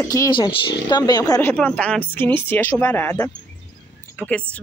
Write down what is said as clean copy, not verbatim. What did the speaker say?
Aqui, gente, também eu quero replantar antes que inicie a chuvarada. Porque se